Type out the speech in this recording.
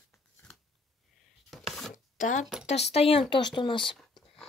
Так, достаем то, что у нас.